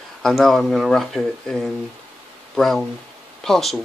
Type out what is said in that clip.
And now I'm going to wrap it in brown parcel.